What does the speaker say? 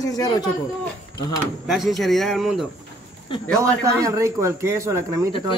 Sincero, Choco. Ajá. La sinceridad del mundo. Todo está bien rico, el queso, la cremita, todo.